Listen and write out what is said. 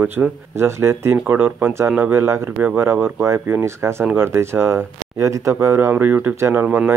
छु, जसले 3 करोड 95 लाख रुपियाँ बराबरको आइपिओ निष्कासन गर्दैछ। यदि तपाईहरु हाम्रो युट्युब च्यानलमा नयाँ।